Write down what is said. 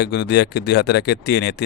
এক গুণ দুই একে দুই, হাতের একে তিন, তিন।